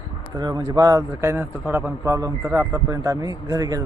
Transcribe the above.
तर म्हणजे बाळाला जर काही नसतं थोडा पण प्रॉब्लेम, तर आतापर्यंत आम्ही घरी गेलो.